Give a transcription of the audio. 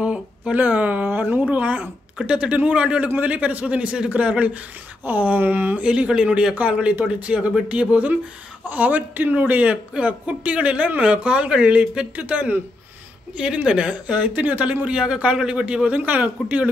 பல கிட்டத்தட்ட 100 ஆண்டுகளுக்கு முதலே பரிசோதனை செய்திருக்கிறார்கள். எலிகளினுடைய கால்களை தொடர்ச்சியாக வெட்டிய போதும் அவற்றினுடைய குட்டிகள் எல்லாம் கால்களை பெற்றுத்தான் இருந்தன. எத்தனையோ தலைமுறையாக கால்களை வெட்டிய போதும் குட்டிகளுக்கு.